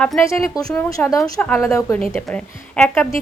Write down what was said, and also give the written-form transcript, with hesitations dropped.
আপনারা চাইলে কুসুম এবং সাদা অংশ আলাদাও করে নিতে পারেন। 1 কাপ।